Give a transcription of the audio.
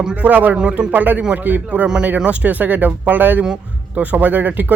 পুরো আবার নতুন পাল্টাই দিব আর কি, পুরো মানে এটা নষ্ট হয়েছে, এটা পাল্টাই দিব। তো সবাই তো এটা ঠিক।